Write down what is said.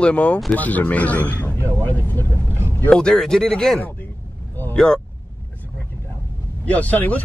Limo. This is amazing. Yeah, why are they flickering? Oh, there, it did it again. Oh. Yo. Is it breaking down? Yo, Sonny, what's